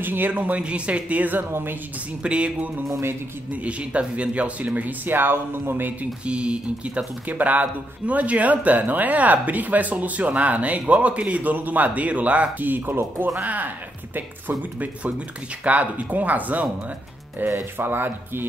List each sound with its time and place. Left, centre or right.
0.0 s speech: right
0.6 s speech: right
1.5 s speech: right
2.2 s speech: right
6.2 s speech: right
7.2 s speech: right